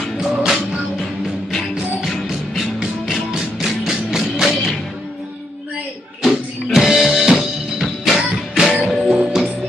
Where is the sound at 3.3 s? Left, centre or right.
Centre.